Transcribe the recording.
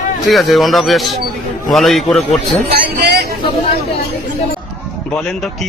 ঠিক আছে, ওনারা বেশ ভালোই করে করছে। বলেন তো কি।